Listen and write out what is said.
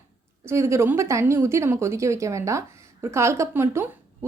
So இதுக்கு ரொம்ப தண்ணி ஊற்றி நம்ம கொதிக்க வைக்க வேண்டாம். ஒரு 1/4 கப் மட்டும்.